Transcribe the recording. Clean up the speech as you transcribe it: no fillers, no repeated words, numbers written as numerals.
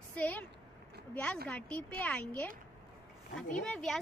से व्यास घाटी पे आएंगे। अभी मैं व्यास।